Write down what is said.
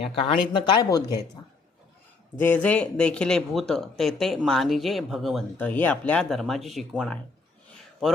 या कहाणीतनं काय बोध घ्यायचा? जे जे देखिले भूत ते ते मानिजे भगवंत, ही आपल्या धर्माची शिकवण आहे.